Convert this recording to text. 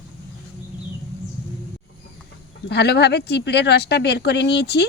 ভালোভাবে চিপড়ে রসটা বের করে নিয়েছি।